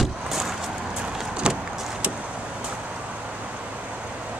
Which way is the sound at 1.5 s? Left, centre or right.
Right.